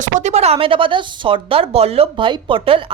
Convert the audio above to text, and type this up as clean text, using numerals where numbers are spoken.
বৃহস্পতিবার আহমেদাবাদের সর্দার বল্লভভাই পটেল।